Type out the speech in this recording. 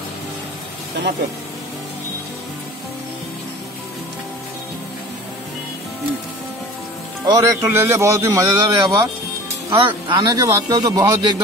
टमाटर। और एक तो ले लिया, बहुत ही मजेदार है यहाँ पर। और खाने की बात करूँ तो बहुत एकदम।